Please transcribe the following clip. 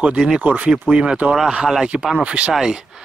Κοντινή κορφή που είμαι τώρα, αλλά εκεί πάνω φυσάει.